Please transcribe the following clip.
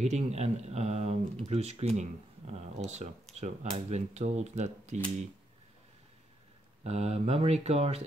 Heating and blue screening also. So I've been told that the memory card